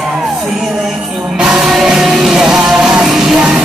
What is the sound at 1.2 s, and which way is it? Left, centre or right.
Music, centre.